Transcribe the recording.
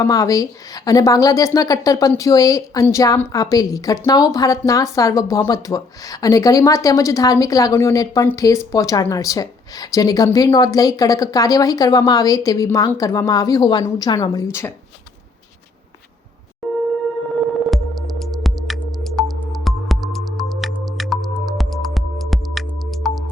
આવે અને બાંગ્લાદેશના કટ્ટરપંથીઓએ અંજામ આપેલી ઘટનાઓ ભારતના સાર્વભૌમત્વ અને ગરિમા તેમજ ધાર્મિક લાગણીઓને પણ ઠેસ પહોંચાડનાર છે, જેની ગંભીર નોંધ લઈ કડક કાર્યવાહી કરવામાં આવે તેવી માંગ કરવામાં આવી હોવાનું જાણવા મળ્યું છે.